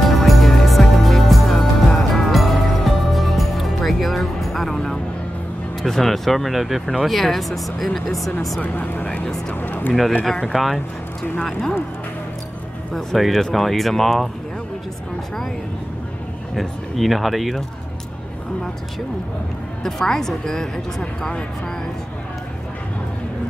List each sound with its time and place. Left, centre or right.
0.1 s music: centre
5.8 s speech: centre
8.5 s speech: left
9.5 s speech: left
10.5 s speech: centre
12.9 s speech: centre
16.5 s speech: centre
19.8 s a woman's voice: centre